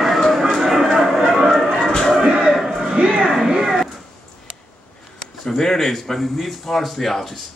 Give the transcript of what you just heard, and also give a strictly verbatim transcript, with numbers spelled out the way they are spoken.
So there it is, but it needs parsley, I'll just.